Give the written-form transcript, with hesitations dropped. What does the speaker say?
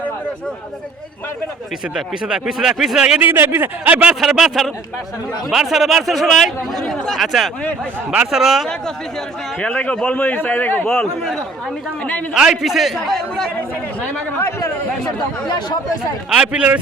পিছে দেখ, পিছে দেখ, পিছে দেখ, পিছে দেখ, এদিকে দেখ, পিছে। এই বার ছাড়ো, বার ছাড়ো, বার ছাড়ো, বার ছাড়ো সবাই। আচ্ছা, বার ছাড়ো, খেয়াল রাখো, বল মই চাই রাখো বল। আই পিছে, I pillar.